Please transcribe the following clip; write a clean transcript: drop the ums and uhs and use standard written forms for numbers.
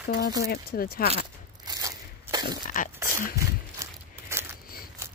Go all the way up to the top of that.